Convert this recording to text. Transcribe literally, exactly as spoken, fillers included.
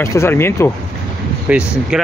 Maestro Sarmiento, pues gracias.